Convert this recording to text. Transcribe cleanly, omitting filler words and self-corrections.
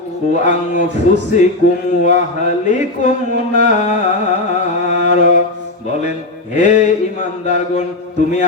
কু আনফুসিকুম ওয়া আহলিকুম নার। বলেন, হে ইমানদারগণ, তুমি।